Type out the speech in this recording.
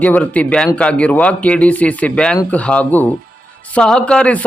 ಮಧ್ಯವರ್ತಿ ಬ್ಯಾಂಕ್ ಆಗಿರುವ KDCC bank ಹಾಗೂ ಸಹಕಾರಿ.